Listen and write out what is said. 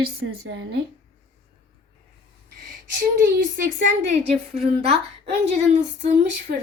Yani. Şimdi 180 derece fırında önceden ısıtılmış fırında.